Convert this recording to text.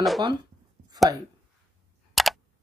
1/5.